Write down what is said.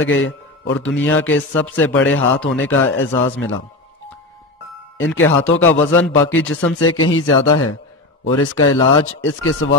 गए और दुनिया के सबसे बड़े हाथ होने का एजाज़ मिला। इनके हाथों का वज़न बाकी जिस्म से कहीं ज़्यादा है और इसका इलाज इसके सिवा।